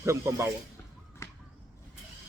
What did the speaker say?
เพิ่มความเบา